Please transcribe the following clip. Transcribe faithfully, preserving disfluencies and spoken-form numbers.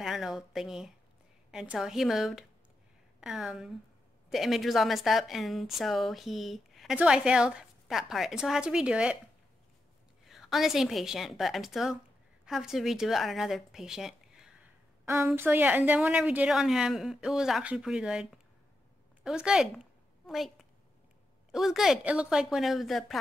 Panel thingy. And so he moved. Um, the image was all messed up, and so he, and so I failed that part. And so I had to redo it on the same patient, but I'm still have to redo it on another patient. Um, so yeah, and then when I redid it on him, it was actually pretty good. It was good. Like, it was good. It looked like one of the